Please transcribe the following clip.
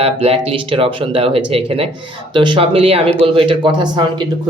Black লিস্টের option দেওয়া হয়েছে এখানে। তো সব মিলিয়ে আমি বলবো এটার কথা সাউন্ড কিন্তু খুব।